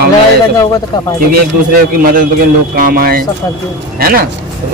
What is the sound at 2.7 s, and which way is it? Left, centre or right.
Speech, right.